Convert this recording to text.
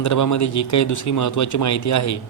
संदर्भामध्ये जी काही दुसरी महत्त्वाची माहिती आहे.